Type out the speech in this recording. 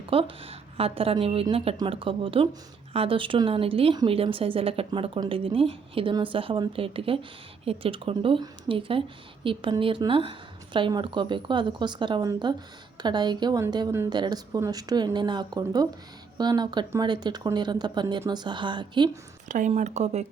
ಆ ಥರ ನೀವು ಇದನ್ನ ಕಟ್ ಮಾಡ್ಕೋಬೋದು. ಆದಷ್ಟು ನಾನಿಲ್ಲಿ ಮೀಡಿಯಮ್ ಸೈಜಲ್ಲೇ ಕಟ್ ಮಾಡ್ಕೊಂಡಿದ್ದೀನಿ. ಇದನ್ನು ಸಹ ಒಂದು ಪ್ಲೇಟಿಗೆ ಎತ್ತಿಟ್ಕೊಂಡು ಈಗ ಈ ಪನ್ನೀರನ್ನ ಫ್ರೈ ಮಾಡ್ಕೋಬೇಕು. ಅದಕ್ಕೋಸ್ಕರ ಒಂದು ಕಡಾಯಿಗೆ ಒಂದೆರಡು ಸ್ಪೂನಷ್ಟು ಎಣ್ಣೆನ ಹಾಕ್ಕೊಂಡು ಇವಾಗ ನಾವು ಕಟ್ ಮಾಡಿ ಎತ್ತಿಟ್ಕೊಂಡಿರೋಂಥ ಪನ್ನೀರನ್ನು ಸಹ ಹಾಕಿ ಫ್ರೈ ಮಾಡ್ಕೋಬೇಕು.